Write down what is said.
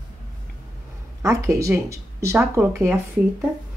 Ok, gente, já coloquei a fita.